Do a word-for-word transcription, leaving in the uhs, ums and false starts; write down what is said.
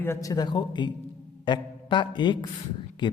যাচ্ছে দেখো, এই একটা এক্স।